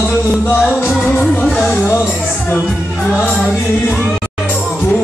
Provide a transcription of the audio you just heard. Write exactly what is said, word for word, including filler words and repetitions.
Adını dağlara yazdım yarim.